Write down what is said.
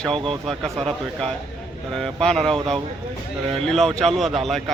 शेवगावचा कसा राहतोय काय, तर पाहणार आहोत. तर लिलाव चालू झालाय.